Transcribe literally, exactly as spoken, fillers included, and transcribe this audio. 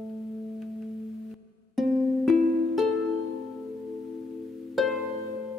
(no speech)